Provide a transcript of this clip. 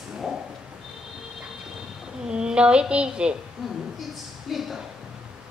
No. No, it isn't. It's little.